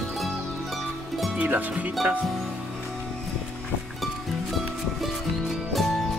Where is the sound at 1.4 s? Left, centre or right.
Right.